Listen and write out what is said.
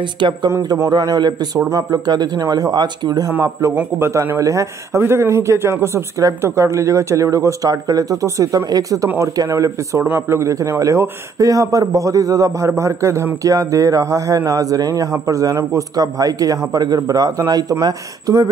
इसके upcoming tomorrow आने वाले एपिसोड में आप लोग क्या देखने वाले हो, आज की वीडियो हम आप लोगों को बताने वाले हैं। अभी तक नहीं किया चैनल को सब्सक्राइब तो कर लीजिएगा। चलिए वीडियो को स्टार्ट कर लेते हैं। तो सितम एक सितम और क्या आने वाले एपिसोड में आप लोग देखने वाले हो, तो यहाँ पर बहुत ही ज्यादा भर भर के धमकियां दे रहा है नाज़रीन यहाँ पर ज़ैनब को उसका भाई के यहाँ पर अगर बारात ना आई तो मैं तुम्हें।